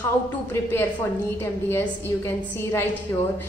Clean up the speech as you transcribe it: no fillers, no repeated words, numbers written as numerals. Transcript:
How to prepare for NEET MDS, you can see right here.